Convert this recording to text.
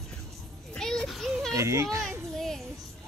Hey, let's see how 88. tall it is.